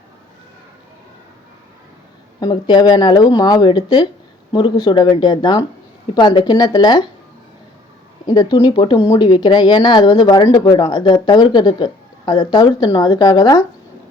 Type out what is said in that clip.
நமக்கு தேவையான அளவு மாவு எடுத்து முறுக்கு சுட வேண்டியது தான். இப்போ அந்த கிண்ணத்தில் இந்த துணி போட்டு மூடி வைக்கிறேன். ஏன்னா அது வந்து வறண்டு போயிடும். அதை தவிர்க்கிறதுக்கு, அதை தவிர்த்தணும். அதுக்காக தான்.